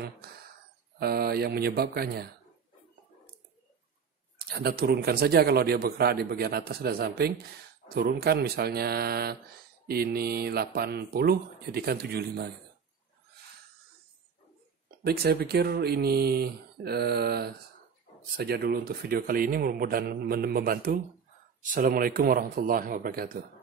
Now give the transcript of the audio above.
yang menyebabkannya. Anda turunkan saja kalau dia bergerak di bagian atas dan samping, turunkan misalnya ini 80, jadikan 75 gitu. Baik, saya pikir ini saja dulu untuk video kali ini, mudah-mudahan membantu. Assalamualaikum warahmatullahi wabarakatuh.